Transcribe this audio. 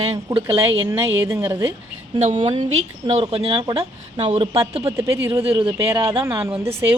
கொடுக்கல, என்ன ஏதுங்கிறது. இந்த 1 வீக் இன்னும் ஒரு கொஞ்ச நாள் கூட நான் ஒரு 10 10 பேர் 20 20 பேராக தான் நான் வந்து சேவ்.